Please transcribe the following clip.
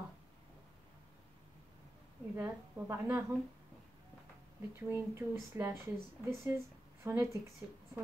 إذا وضعناهم between two slashes, this is phonetic.